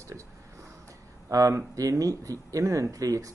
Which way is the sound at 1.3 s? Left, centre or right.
Right.